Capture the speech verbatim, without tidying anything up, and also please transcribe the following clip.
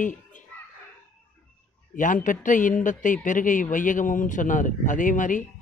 யான் பெற்ற இன்பத்தை பெருகை வையகமும்னு சொன்னார். அதே மாதிரி.